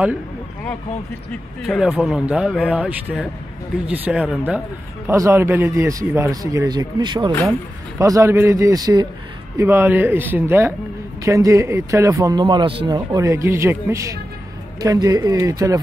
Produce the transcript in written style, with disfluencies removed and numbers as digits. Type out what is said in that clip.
Ama konflik bitti. Telefonunda veya işte bilgisayarında Pazar Belediyesi ibaresi gelecekmiş. Oradan Pazar Belediyesi ibaresinde kendi telefon numarasını oraya girecekmiş. Kendi telefon.